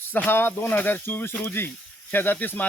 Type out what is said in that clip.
6/2024 रोजी शेजातीस.